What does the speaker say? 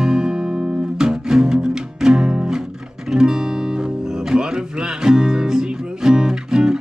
Butterflies and zebras.